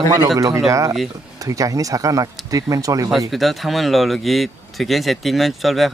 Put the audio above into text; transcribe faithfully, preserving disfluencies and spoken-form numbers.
Ma logi logi da thwikha hini saka na treatment choli bai? Hospital thangmani logi logi thwikha se treatment cholbai.